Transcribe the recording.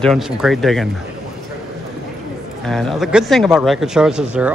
Doing some crate digging. And the good thing about record shows is they're